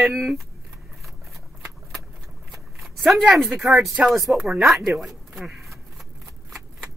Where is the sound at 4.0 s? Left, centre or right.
Right.